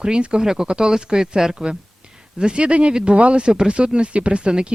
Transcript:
Української греко-католицької церкви. Засідання відбувалося у присутності представників.